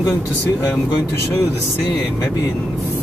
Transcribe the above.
I'm going to show you the sea maybe in.